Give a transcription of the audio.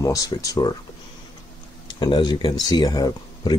MOSFETs were. And as you can see, I have